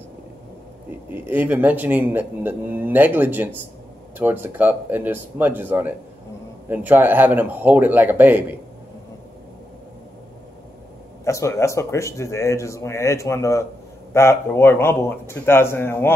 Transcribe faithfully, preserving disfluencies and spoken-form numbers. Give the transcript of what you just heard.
Even mentioning negligence towards the cup and there's smudges on it, Mm-hmm. and try having him hold it like a baby. Mm-hmm. That's what that's what Christian did to Edge is when Edge won the the Royal Rumble in two thousand one.